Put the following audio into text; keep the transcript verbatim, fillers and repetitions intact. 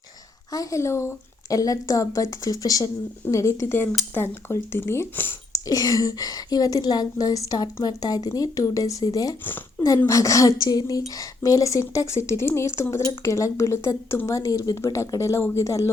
Hi hello, ಎಲ್ಲರದ್ದು ಹಬ್ಬದ preparation ನಡೀತಿದೆ ಅಂತ ಅಂದ್ಕೊಳ್ತೀನಿ. ಇವತ್ತಿನ ಲಾಗ್ನ ಸ್ಟಾರ್ಟ್ ಮಾಡ್ತಾ ಇದ್ದೀನಿ. ಟೂ ಡೇಸ್ ಇದೆ. ನನ್ನ ಮಗ ಚೇನಿ ಮೇಲೆ ಸಿಂಟ್ಯಾಕ್ಸ್ ಇಟ್ಟಿದ್ದೀನಿ, ನೀರು ತುಂಬಿದ್ರೆ ಅದು ಕೆಳಗೆ ಬೀಳುತ್ತೆ. ಅದು ತುಂಬ ನೀರು ಬಿದ್ದುಬಿಟ್ಟು ಆ ಕಡೆ ಎಲ್ಲ ಹೋಗಿದೆ. ಅಲ್ಲಿ.